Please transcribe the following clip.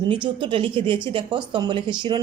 নিচে উত্তরটা লিখে দিয়েছি, দেখো স্তম্ভ লেখে।